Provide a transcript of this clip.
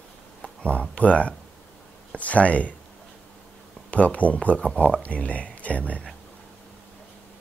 ว่าเพื่อ ไส้ เพื่อพุงเพื่อกระเพาะนี่แหละใช่ไหมนะ